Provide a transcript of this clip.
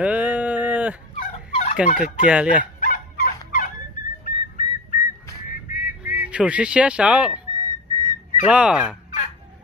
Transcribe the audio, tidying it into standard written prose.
Cần cực kia liền. Chủ sĩ xe sáu lo.